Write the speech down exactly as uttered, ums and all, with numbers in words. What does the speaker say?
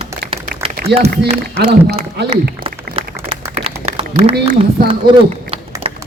Yasin Arafat Ali, Munim Hasan Arup.